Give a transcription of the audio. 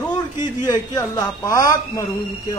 जरूर कीजिए कि अल्लाह पाक मरहूम के।